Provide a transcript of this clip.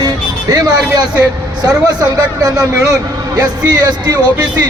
Bhim army असेल, सर्व संघटनांना मिळून SC, ST, OBC.